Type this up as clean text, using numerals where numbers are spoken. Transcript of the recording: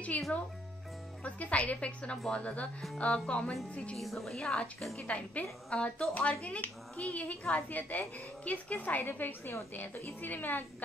चीज़ हो उसके side effects होना बहुत ज़्यादा कॉमन सी चीज़ हो गई है आजकल के टाइम पे। तो ऑर्गेनिक की यही खासियत है कि इसके साइड इफ़ेक्ट्स नहीं होते हैं। तो इसीलिए मैं।